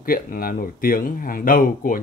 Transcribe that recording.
Kiện là nổi tiếng hàng đầu của.